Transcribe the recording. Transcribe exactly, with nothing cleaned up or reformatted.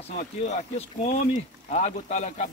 Aqui, aqui eles comem, a água está lá.